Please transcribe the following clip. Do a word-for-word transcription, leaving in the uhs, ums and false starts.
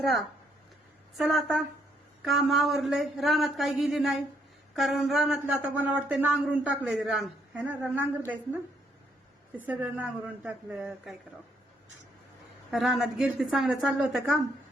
रा चला आता काम आवरलंय. रानात काही गेली नाही, कारण रानातलं आता मला वाटतं नांगरून टाकलंय रान, है ना? नांगरलंयच ना ते सगळं नांगरून टाकलं. काय करावं, रानात गेलते, चांगलं चाललं होतं काम.